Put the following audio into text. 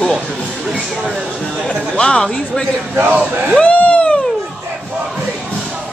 Cool. Wow, he's making. Woo!